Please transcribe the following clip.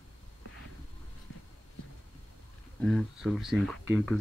1 sobri 5. Ken ki.